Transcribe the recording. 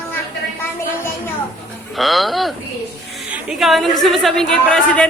Mga pamilya nyo. Ikaw, anong gusto mo sabihin kay President?